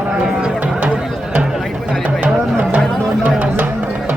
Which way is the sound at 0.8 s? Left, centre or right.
Centre.